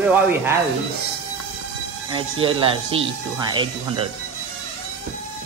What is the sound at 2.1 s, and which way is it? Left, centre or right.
Speech, centre.